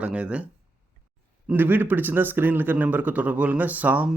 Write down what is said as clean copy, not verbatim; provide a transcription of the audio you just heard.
இது. இந்த வீடு பிடிச்சிருந்தா ஸ்க்ரீனில் இருக்கிற நம்பருக்கு தொடர்பு கொள்ளுங்க. சாமி.